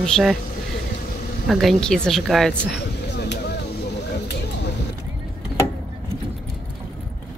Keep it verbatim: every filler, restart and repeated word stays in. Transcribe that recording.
Уже огоньки зажигаются.